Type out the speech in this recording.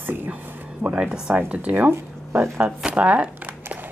See what I decide to do, but that's that.